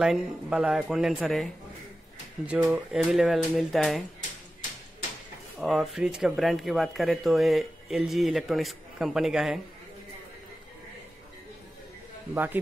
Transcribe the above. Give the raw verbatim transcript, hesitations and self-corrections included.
Line वाला condenser है जो अवेलेबल मिलता है। और फ्रिज का ब्रांड की बात करें तो ये L G electronics company का है। बाकी।